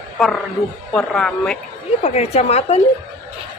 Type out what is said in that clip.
Perduh perame. Ini pakai kacamata nih.